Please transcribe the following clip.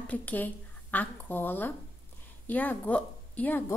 Apliquei a cola e agora.